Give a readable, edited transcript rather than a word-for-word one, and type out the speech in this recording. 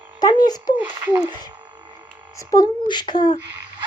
Tam jest potwór. Spod łóżka.